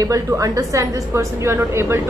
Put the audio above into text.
Able to understand this person, you are not able to.